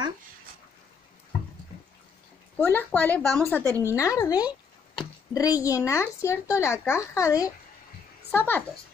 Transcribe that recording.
Con las cuales vamos a terminar de rellenar, ¿cierto?, la caja de zapatos.